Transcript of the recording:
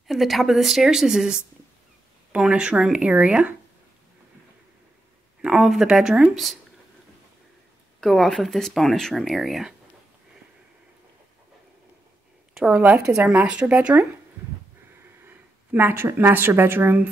At the top of the stairs is this bonus room area. And all of the bedrooms go off of this bonus room area. To our left is our master bedroom. The master bedroom